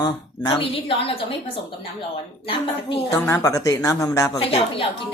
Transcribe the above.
น้ำ ถ้ามีฤทธิ์ร้อนเราจะไม่ผสมกับน้ำร้อน น้ำปกติ ต้องน้ำปกติน้ำธรรมดาปกติ เขย่าเขย่ากิน